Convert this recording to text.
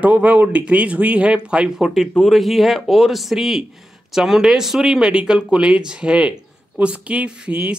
Of है वो decrease हुई है, 542 रही है। और श्री चामुंडेश्वरी मेडिकल कॉलेज है उसकी फीस